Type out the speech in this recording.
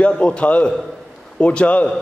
Otağı, ocağı.